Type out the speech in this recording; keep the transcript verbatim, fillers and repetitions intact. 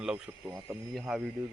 लावू शकतो. आता मी हा व्हिडिओ.